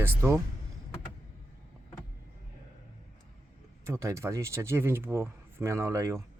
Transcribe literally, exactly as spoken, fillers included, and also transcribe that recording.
Tutaj dwadzieścia dziewięć było wymiana oleju.